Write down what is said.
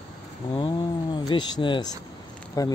О, вечная память.